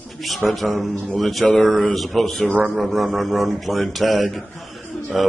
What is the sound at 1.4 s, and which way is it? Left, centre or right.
Speech, centre.